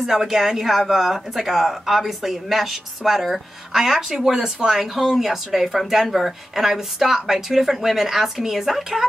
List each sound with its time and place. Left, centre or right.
0.0 s speech: centre
4.4 s speech: centre
4.7 s speech: centre